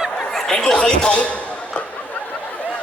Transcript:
เป็นบุคลิกของ